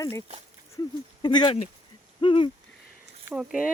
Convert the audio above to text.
ఇదిగోండి. ఓకే.